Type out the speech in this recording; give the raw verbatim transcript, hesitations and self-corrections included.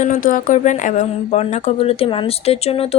জন্য দোয়া করবেন এবং বন্যা কবলিত মানুষদের জন্য।